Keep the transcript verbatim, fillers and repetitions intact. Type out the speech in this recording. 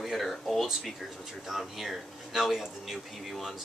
We had our old speakers, which are down here. Now we have the new P V ones.